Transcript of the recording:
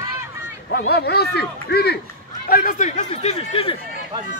Ajmo, ajmo, nosi, idi! Aj, nastavi, nastavi, stiži, stiži! Pazi.